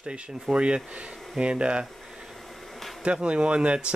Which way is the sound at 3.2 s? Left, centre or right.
Right.